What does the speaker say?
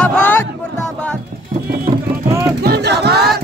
मुर्दाबाद मुर्दाबाद।